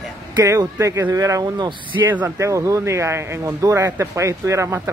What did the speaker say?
¿Cree usted que si hubiera unos 100 Santiago Zúñiga en Honduras, este país estuviera más tranquilo?